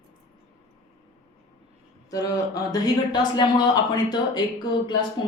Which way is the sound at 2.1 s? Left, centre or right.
Centre.